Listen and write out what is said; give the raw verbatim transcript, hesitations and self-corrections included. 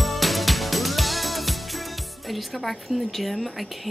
I just got back from the gym. I came